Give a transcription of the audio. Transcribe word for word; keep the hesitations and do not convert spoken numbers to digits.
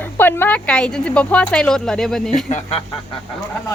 เปิ้นมาไกลจนสิบ่พอใส่รถเหรอเดี๋ยวบัดนี้ รถคันน้อย.